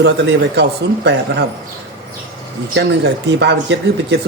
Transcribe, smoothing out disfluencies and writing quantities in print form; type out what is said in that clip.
ลอตเตอรี่ไป 908 นะครับ อีกอย่างหนึ่งก็ตีปลาเป็น 7 คือเป็น